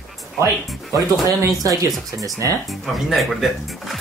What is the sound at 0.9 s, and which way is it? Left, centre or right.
Speech, right.